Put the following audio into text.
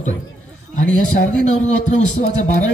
आणि या शारदीय नवरात्र उत्सवाच्या 12.